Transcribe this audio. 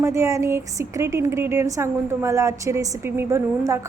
मध्ये आणि एक सिक्रेट इन्ग्रेडियंट सांगून तुम्हाला आजची रेसिपी मी बनवून दाखव.